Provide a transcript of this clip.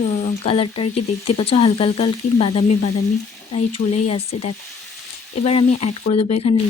কালারটা আর কি দেখতে পাচ্ছ হালকা হালকা আর কি বাদামি বাদামি প্রায় চলেই আসছে দেখো। এবার আমি অ্যাড করে দেবো এখানে।